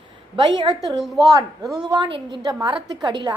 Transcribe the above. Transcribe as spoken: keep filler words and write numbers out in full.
பைஅத்து ரில்வான், ரில்வான் என்கின்ற மரத்துக்கு அடியில்.